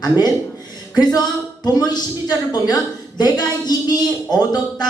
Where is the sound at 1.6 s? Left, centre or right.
Left.